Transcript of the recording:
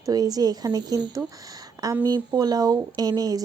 তো এই যে এখানে কিন্তু আমি পোলাও এনে এই যে।